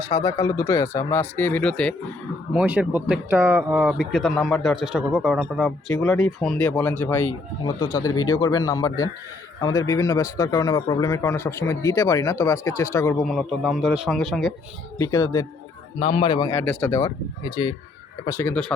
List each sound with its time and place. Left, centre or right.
0.1 s a man's voice: centre
13.3 s a man's voice: centre
14.9 s speech: centre